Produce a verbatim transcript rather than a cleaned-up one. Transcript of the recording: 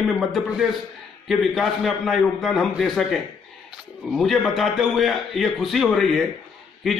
में मध्य प्रदेश के विकास में अपना योगदान हम दे सकें। मुझे बताते हुए ये खुशी हो रही है कि।